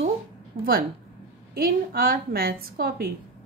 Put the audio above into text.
1 in our maths copy.